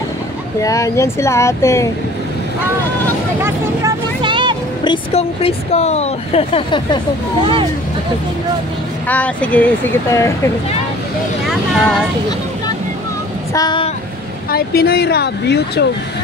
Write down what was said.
Yan, yan sila ate. Taga Romy, sir. Priskong Prisko. Taga Romy. Ah, sige, sige te. Ah, sige. Sa ay Pinoy Rab YouTube.